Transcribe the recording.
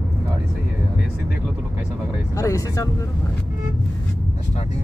गाड़ी सही है यार, एसी देख लो तो लोग कैसा लग रहा है। अरे एसी चालू करो। स्टार्टिंग।